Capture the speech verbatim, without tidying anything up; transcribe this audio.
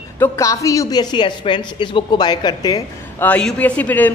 तो काफ़ी UPSC aspirants इस बुक को बाय करते हैं। यूपीएससी।